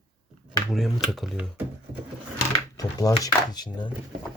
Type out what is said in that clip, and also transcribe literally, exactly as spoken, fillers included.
Bu buraya mı takılıyor? Toplar çıktı içinden.